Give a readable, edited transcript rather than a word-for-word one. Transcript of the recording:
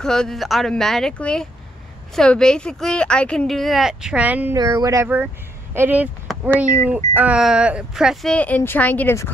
Closes automatically. So basically I can do that trend or whatever it is where you press it and try and get as